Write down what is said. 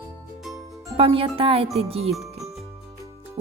Пам'ятайте, дітки,